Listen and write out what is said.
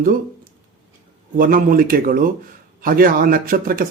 ಒಂದು ವನಮೂಲಿಕೆಗಳು, ಹಾಗೆ ಆ ನಕ್ಷತ್ರಕ್ಕೆ.